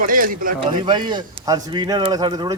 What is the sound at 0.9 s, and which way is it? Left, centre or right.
Speech, centre.